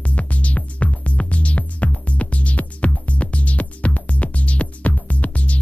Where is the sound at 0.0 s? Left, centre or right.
Left.